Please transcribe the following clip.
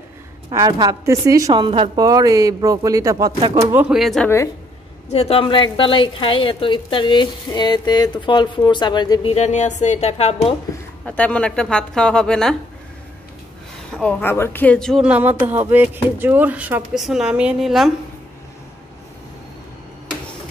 আর ভাবতেছি সন্ধ্যার পর এই ব্রোকলিটা ভর্তা করব, হয়ে যাবে। যেহেতু আমরা একবেলাই খাই, এত ইফতারি এতে তো ফল ফ্রুটস, আবার যে বিরিয়ানি আছে এটা খাবো, আর তেমন একটা ভাত খাওয়া হবে না। ও আবার খেজুর নামাতে হবে, খেজুর সব কিছু নামিয়ে নিলাম।